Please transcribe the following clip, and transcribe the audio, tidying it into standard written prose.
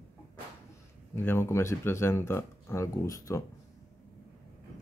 Vediamo come si presenta al gusto.